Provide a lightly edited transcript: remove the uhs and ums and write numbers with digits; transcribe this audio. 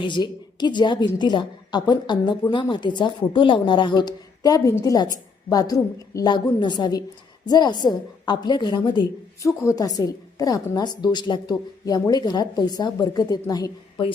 पाहिजे की ज्या भिंतीला आपण अन्नपूर्णा मातेचा फोटो लावणार आहोत त्या भिंतीलाच बाथरूम लागून नसावी. जर असं आपल्या घरामध्ये चूक होत असेल तर आपणास दोष लागतो. यामुळे घरात पैसा बरकत येत नाही. पैसा.